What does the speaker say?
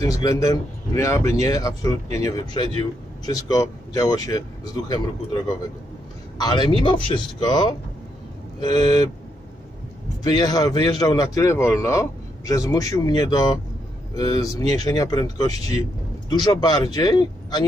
Tym względem mnie aby nie, absolutnie nie wyprzedził. Wszystko działo się z duchem ruchu drogowego. Ale mimo wszystko wyjeżdżał na tyle wolno, że zmusił mnie do zmniejszenia prędkości dużo bardziej,